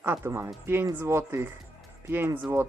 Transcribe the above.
A tu mamy 5 zł, 5 zł.